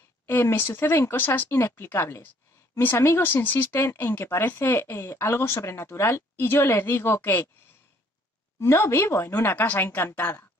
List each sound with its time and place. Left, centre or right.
0.3 s speech: left
8.5 s speech: left